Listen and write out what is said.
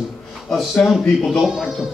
Us sound people don't like to